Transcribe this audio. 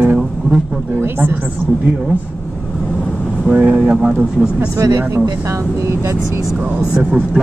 Un grupo de monjes judíos fue llamados los That's where they think they found the Dead Sea Scrolls. Josephus.